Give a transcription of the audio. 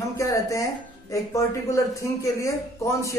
हम क्या रहते हैं, एक पर्टिकुलर थिंग के लिए कॉन्शियस।